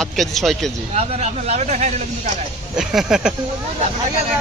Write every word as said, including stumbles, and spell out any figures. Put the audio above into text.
সাত কেজি ছয় কেজি। আপনার আপনার লাভেটা খাই দিল কিন্তু কাকায়।